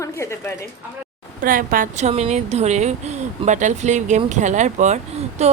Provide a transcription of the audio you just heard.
খেতে পারে। প্রায় 5-6 মিনিট ধরে বাটারফ্লাই গেম খেলার পর তো।